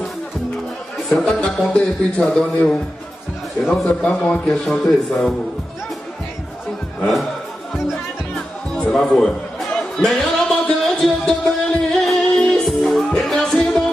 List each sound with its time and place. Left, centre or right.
0.9 s music: centre
1.2 s a man's voice: centre
4.0 s a man's voice: centre
4.6 s speech: centre
7.7 s music: centre
8.9 s a man's voice: centre
10.0 s music: centre